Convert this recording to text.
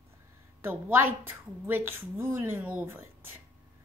The White Witch ruling over it.